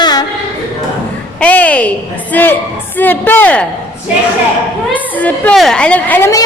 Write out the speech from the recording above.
Hey, super. Super. Alam mo.